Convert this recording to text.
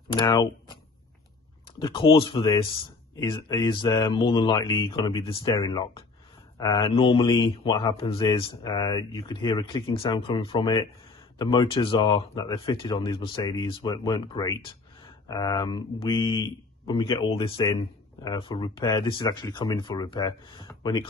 Now, the cause for this is more than likely going to be the steering lock. Normally what happens is you could hear a clicking sound coming from it. The motors that they're fitted on these Mercedes weren't great. When we get all this in for repair, this is actually coming for repair. When it